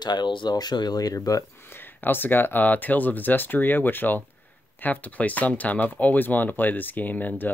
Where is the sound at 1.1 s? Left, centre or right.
Left.